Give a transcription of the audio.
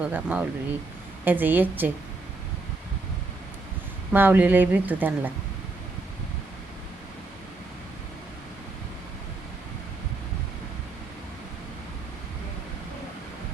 बघा माऊली ह्याचे येचे माऊली लय भेटतो त्यांना.